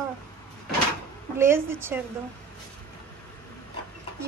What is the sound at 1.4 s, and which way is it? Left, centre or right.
Speech, centre.